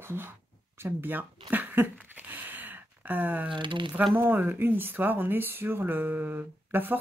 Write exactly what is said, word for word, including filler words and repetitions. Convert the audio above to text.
J'aime bien. Euh, donc vraiment euh, une histoire. On est sur le, la force.